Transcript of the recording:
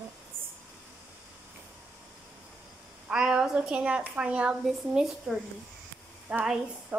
I also cannot find out this mystery, guys.